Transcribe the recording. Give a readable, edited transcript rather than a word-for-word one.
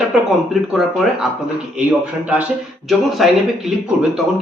আপটা কমপ্লিট করার পরে আপনাদেরকে এই অপশনটা আসে। যখন সাইন আপে ক্লিক করবেন তখন।